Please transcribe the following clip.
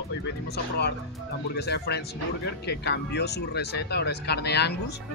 Hoy venimos a probar la hamburguesa de Friends Burger, que cambió su receta, ahora es carne Angus.